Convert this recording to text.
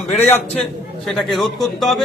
বেড়ে যাচ্ছে, সেটাকে রোধ করতে হবে।